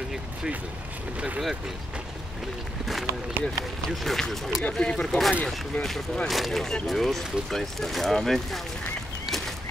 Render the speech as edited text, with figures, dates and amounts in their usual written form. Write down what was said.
Niech przyjdą. Nie tak daleko jest. Już, już, już. Ja później parkowanie, problemy z parkowaniem. Już tutaj stawiamy.